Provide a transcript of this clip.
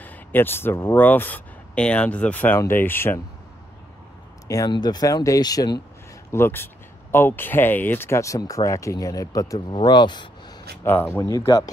It's the roof and the foundation. And the foundation looks okay. It's got some cracking in it, but the roof, when you've got